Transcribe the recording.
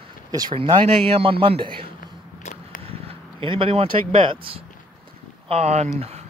is for 9 a.m. on Monday. Anybody want to take bets on